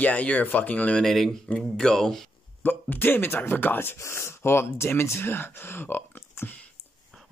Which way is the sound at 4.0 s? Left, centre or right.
Left.